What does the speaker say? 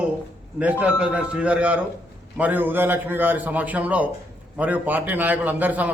National president Sridhar గారు మరియు ఉదయలక్ష్మి గారి సమక్షంలో మరియు పార్టీ నాయకులందరి సమక్షంలో.